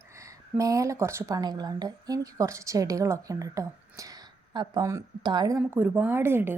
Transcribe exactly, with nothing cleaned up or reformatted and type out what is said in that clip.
മേലെ കുറച്ച് പണികളുണ്ട്. എനിക്ക് കുറച്ച് ചെടികളൊക്കെ ഉണ്ട് കേട്ടോ. അപ്പം താഴെ നമുക്ക് ഒരുപാട് ചെടികൾ.